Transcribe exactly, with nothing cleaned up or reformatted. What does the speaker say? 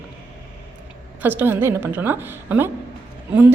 First வந்து என்ன பண்ணுறோன்னா, நம்ம முந்தின.